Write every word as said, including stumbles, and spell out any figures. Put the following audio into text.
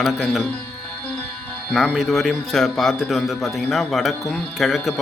வணக்கங்கள். நாம் இதுவரையும் ச பார்த்துட்டு வந்து பார்த்திங்கன்னா வடக்கும் கிழக்கு.